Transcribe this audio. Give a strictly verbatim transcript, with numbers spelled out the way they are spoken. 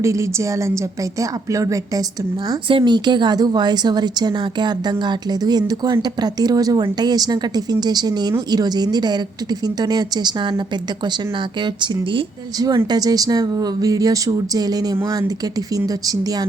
Delete చేయాలని చెప్పి అయితే అప్లోడ్ పెట్టేస్తున్నా. సో మీకే కాదు, వాయిస్ ఓవర్ ఇచ్చే నాకే అర్థం కావట్లేదు. ఎందుకు అంటే ప్రతిరోజు వంట చేసినాక టిఫిన్ చేసే నేను ఈ రోజు ఏంది డైరెక్ట్ టిఫిన్తోనే వచ్చేసిన అన్న పెద్ద క్వశ్చన్ నాకే వచ్చింది. తెలిసి వంట చేసిన వీడియో షూట్ చేయలేనేమో, అందుకే టిఫిన్ వచ్చింది.